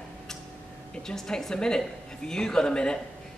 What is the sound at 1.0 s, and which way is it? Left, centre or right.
A woman's voice, centre.